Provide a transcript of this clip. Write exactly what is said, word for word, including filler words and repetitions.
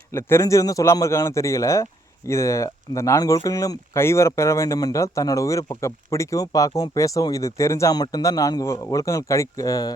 இல்லை தெரிஞ்சிருந்தும் சொல்லாமல் இருக்காங்கன்னு தெரியல. இது இந்த நான்கு ஒழுக்கங்களும் கைவர பெற வேண்டும் என்றால் தன்னோட உயிரை பக்க பிடிக்கவும் பார்க்கவும் பேசவும் இது தெரிஞ்சால் மட்டும்தான் நான்கு ஒ- ஒழுக்கங்கள் கழி.